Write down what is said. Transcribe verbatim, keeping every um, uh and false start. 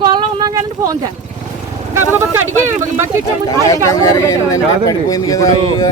గోల్లో ఉన్నాం కానీ ఫోన్ చేస్తాను. గబగబా కడిగి బకెట్లో ముంచి పడిపోయింది కదా.